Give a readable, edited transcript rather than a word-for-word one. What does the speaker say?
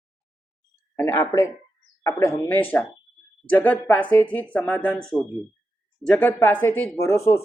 અને આપણે હંમેશા જગત પાસેથી જ સમાધાન શોધ્યું, જગત પાસેથી જ ભરોસો.